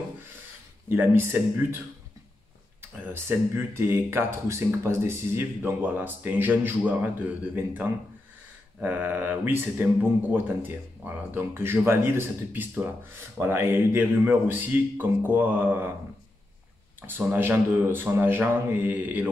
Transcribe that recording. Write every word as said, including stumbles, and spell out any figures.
Il a mis sept buts. Euh, sept buts et quatre ou cinq passes décisives. Donc voilà, c'était un jeune joueur, hein, de, de vingt ans. Euh, oui, c'était un bon coup à tenter. Voilà, donc je valide cette piste-là. Voilà, et il y a eu des rumeurs aussi, comme quoi euh, son agent, de, son agent et, et le